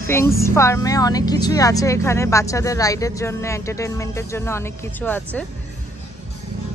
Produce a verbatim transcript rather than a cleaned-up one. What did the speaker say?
ফিংস ফার্মে অনেক কিছুই আছে এখানে, বাচ্চাদের রাইডের জন্য, এন্টারটেনমেন্টের জন্য অনেক কিছু আছে।